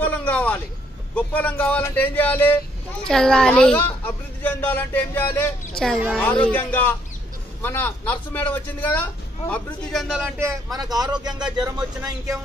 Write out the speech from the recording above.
గొప్పలం కావాలి. గొప్పలం కావాలంటే ఏం చేయాలి? చదవాలి. బాగా అభివృద్ధి చెందాలంటే ఏం చేయాలి? చదవాలి. ఆరోగ్యంగా. మన నర్సు మేడం వచ్చింది కదా, అభివృద్ధి చెందాలంటే మనకు ఆరోగ్యంగా జ్వరం వచ్చినా ఇంకేం.